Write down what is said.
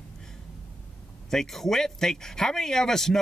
They quit. How many of us know?